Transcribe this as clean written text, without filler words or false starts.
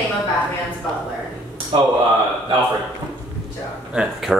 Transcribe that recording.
Name of Batman's butler. Oh, Alfred. Joe. Yeah.